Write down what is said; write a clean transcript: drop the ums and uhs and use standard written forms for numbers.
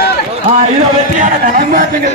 இதோ வெற்றியான.